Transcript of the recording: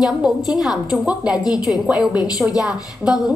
Nhóm 4 chiến hạm Trung Quốc đã di chuyển qua eo biển Soya và hướng.